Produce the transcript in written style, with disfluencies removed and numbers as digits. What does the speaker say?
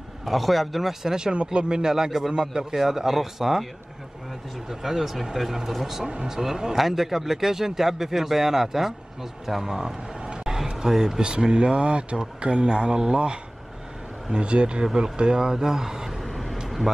أخوي عبد المحسن، إيش المطلوب مني الآن قبل ما ابدا القيادة؟ الرخصة ها؟ إحنا طبعا تجربه القيادة، بس نحتاج ناخذ الرخصة ونصورها. عندك application تعبي فيه البيانات ها؟ مظبوط. تمام. طيب بسم الله، توكلنا على الله، نجرب القيادة.